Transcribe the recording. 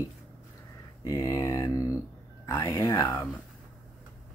And I have